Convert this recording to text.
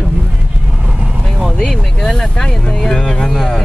Me jodí, me quedé en la calle. Una empleada gana.